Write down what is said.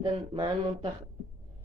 مع المنتخب.